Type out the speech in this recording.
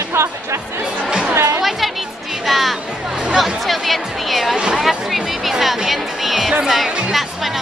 Carpet dresses today. Oh, I don't need to do that. Not until the end of the year. I have 3 movies out at the end of the year, so that's when